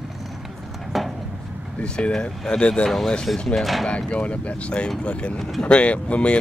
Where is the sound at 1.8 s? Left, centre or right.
Centre.